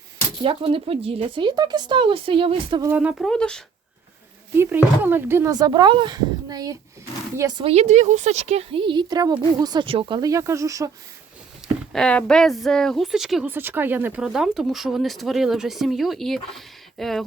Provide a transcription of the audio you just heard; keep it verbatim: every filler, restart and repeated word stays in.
Як вони поділяться. І так і сталося. Я виставила на продаж. І приїхала, людина забрала. В неї є свої дві гусочки, і їй треба був гусачок. Але я кажу, що е, без гусочки гусачка я не продам, тому що вони створили вже сім'ю і е,